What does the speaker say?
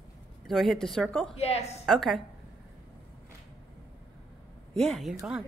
Do I hit the circle? Yes. Okay. Yeah, you're gone.